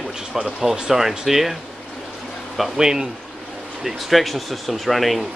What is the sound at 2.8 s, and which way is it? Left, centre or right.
Speech, centre.